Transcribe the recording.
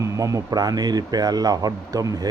মম প্রাণের পেয়ালা হরদম হে।